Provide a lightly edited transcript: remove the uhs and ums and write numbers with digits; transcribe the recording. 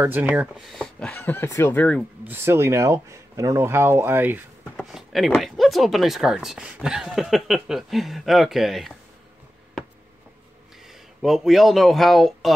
Cards in here. I feel very silly now. I don't know how I... Anyway, let's open these cards. Okay. Well, we all know how